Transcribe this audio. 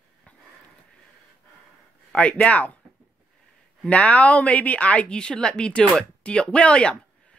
All right, now. Now maybe you should let me do it. Deal. William!